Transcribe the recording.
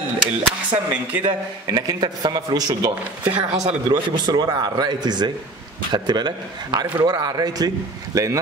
الأحسن من كده انك انت تفهمها في الوش والظهر. في حاجة حصلت دلوقتي، بص الورقة عرقت إزاي، خدت بالك؟ عارف الورقة عرقت ليه؟ لأن.